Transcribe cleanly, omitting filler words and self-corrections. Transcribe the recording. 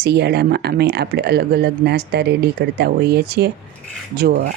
શિયાળામાં આમે આપણે અલગ અલગ નાસ્તા રેડી કરતા હોઈએ છીએ. જો.